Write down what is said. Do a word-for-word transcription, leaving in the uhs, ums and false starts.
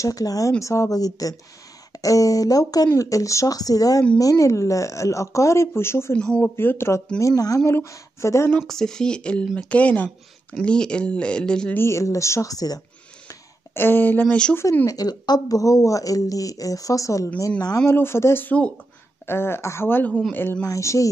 بشكل عام صعبة جدا. آه لو كان الشخص ده من الأقارب ويشوف إن هو بيطرد من عمله، فده نقص في المكانة للشخص ده. آه لما يشوف إن الأب هو اللي فصل من عمله، فده سوء آه أحوالهم المعيشية.